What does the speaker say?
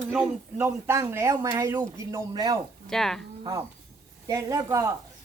นมตั้งแล้วไม่ให้ลูกกินนมแล้ว จ้า ครับเสร็จแล้วก็